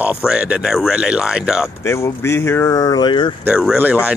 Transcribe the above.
Fred, and they're really lined up. They will be here earlier. They're really lined.